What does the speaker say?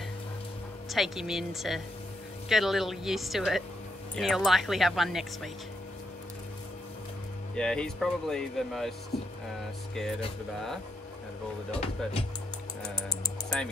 Take him in to get a little used to it, and he'll likely have one next week. Yeah, he's probably the most scared of the bath out of all the dogs, but same.